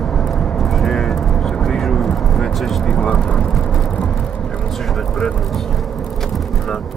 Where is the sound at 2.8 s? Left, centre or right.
Centre.